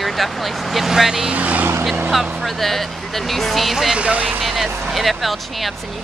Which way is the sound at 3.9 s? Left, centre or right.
Right.